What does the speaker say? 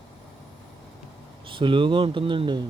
సులువుగా ఉంటుందండి.